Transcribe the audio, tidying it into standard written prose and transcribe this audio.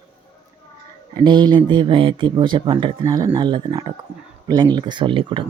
டெய்லியும் தீபம் ஏற்றி பூஜை பண்ணுறதுனால நல்லது நடக்கும். பிள்ளைங்களுக்கு சொல்லிக் கொடுங்க.